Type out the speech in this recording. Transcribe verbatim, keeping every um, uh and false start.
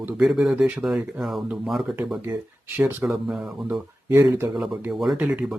ಬೇರೆ ಬೇರೆ ದೇಶದ ಆ, ಒಂದು ಮಾರುಕಟ್ಟೆ ಬಗ್ಗೆ, ಶೇರ್ಸ್ಗಳ ಒಂದು ಏರಿಳಿತಗಳ ಬಗ್ಗೆ, ವಾಲಟಿಲಿಟಿ ಬಗ್ಗೆ.